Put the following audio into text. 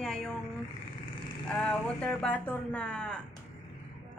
Niya yung water bottle na.